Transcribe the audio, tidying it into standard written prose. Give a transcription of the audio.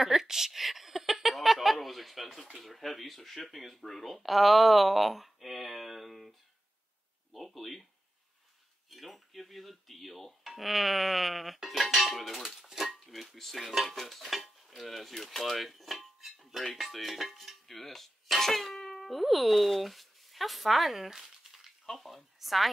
Merch. Rock Auto was expensive because they're heavy, so shipping is brutal. Oh. And locally, they don't give you the deal. That's the way they work. They basically sit in like this, and then as you apply brakes, they do this. Ooh, how fun. How fun. Science.